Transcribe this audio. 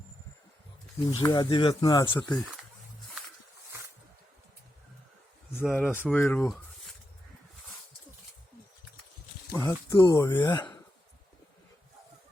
І вже А19. Зараз вирву. Готові, а?